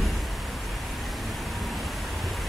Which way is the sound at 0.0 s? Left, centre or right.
Centre.